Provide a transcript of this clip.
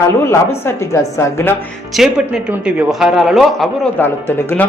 లాభసాటిగా సాగున. చేపట్టినటువంటి వ్యవహారాలలో అవరోధాలు తొలగున.